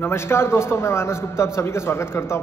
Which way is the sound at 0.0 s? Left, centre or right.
Left.